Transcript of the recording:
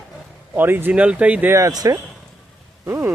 অরিজিনালটাই দেয়া আছে।